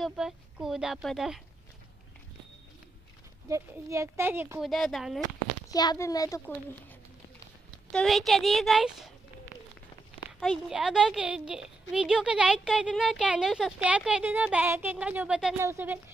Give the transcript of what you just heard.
ऊपर कूदा पड़ा, लगता है ये कूड़ा दान है। यहाँ पे मैं तो कूद। तो फिर चलिए गाइस, अगर वीडियो को लाइक कर देना, चैनल सब्सक्राइब कर देना, बेल आइकन का जो बटन है उसे भी।